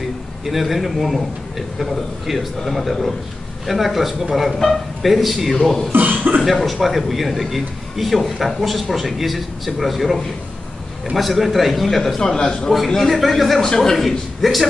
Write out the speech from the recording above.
Δεν είναι μόνο θέματα Τουρκίας, τα θέματα Ευρώπης. Ένα κλασικό παράδειγμα. Πέρυσι η Ρόδος, μια προσπάθεια που γίνεται εκεί, είχε 800 προσεγγίσεις σε κρουαζιερόπλοια. Εμάς εδώ είναι τραγική κατάσταση. Όχι, είναι το ίδιο θέμα. Όχι, δεν